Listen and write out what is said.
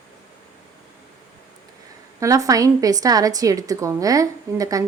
நல்லா ஃபைன் பேஸ்ட்டாக அரைச்சி எடுத்துக்கோங்க. இந்த.